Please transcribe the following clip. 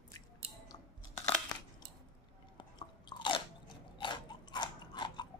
(no speech)